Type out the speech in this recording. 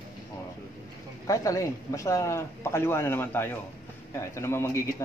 Oh. Kahit alin, basta pakaliwa na naman tayo. Yan, ito naman magigitna.